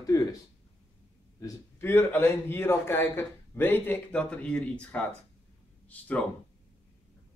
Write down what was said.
Is. Dus puur alleen hier al kijken, weet ik dat er hier iets gaat stromen.